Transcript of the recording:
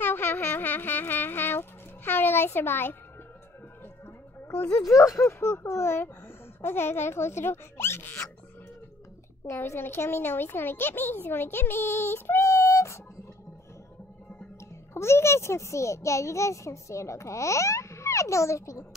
How did I survive? Close the door. Okay, I gotta close the door. Now he's gonna kill me. No, he's gonna get me. He's gonna get me. Sprint! Hopefully you guys can see it. Yeah, you guys can see it, okay? No, there's people.